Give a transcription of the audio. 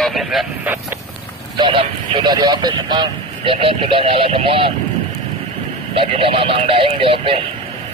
Office nggak? Sudah di office, Mang. Genset sudah nyala semua. Lagi sama Mang Daeng di office.